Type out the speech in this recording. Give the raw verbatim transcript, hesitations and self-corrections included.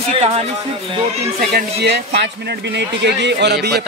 की कहानी सिर्फ दो तीन सेकंड की है, पाँच मिनट भी नहीं टिकेगी। और अभी ये।